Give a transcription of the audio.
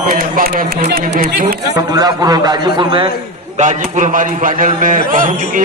लंबा गैप छोड़ के दुलापुर और गाजीपुर में, गाजीपुर हमारी फाइनल में पहुंच चुकी है।